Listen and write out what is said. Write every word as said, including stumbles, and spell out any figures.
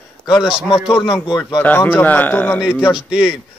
Qardaş, motorla qoyublar, ancaq motorla ehtiyac deyil.